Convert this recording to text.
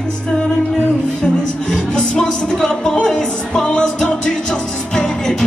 Start a new phase. The smokes to the club, all haze, spotlights don't do justice, baby.